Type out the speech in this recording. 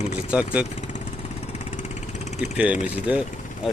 Taktık. İpeğimizi de.